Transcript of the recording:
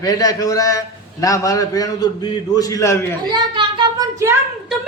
પેડા ખવડાયા ના, મારે પેણું તો બીજી ડોશી લાવી એને. અલ્યા કાકા, પણ જેમ તમે.